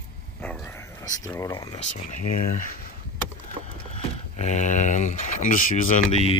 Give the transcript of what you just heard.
All right, let's throw it on this one here. And I'm just using the